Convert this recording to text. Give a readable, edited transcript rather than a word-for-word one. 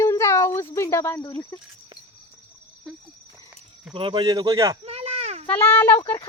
घेऊन जावा ऊस बिंड बांधून. कोणाला पाहिजे? लवकर घ्या. चला लवकर.